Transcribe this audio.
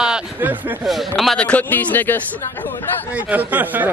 I'm about to cook these niggas.